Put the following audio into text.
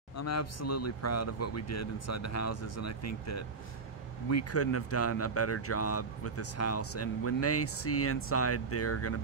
I'm absolutely proud of what we did inside the houses, and I think that we couldn't have done a better job with this house. And when they see inside, they're going to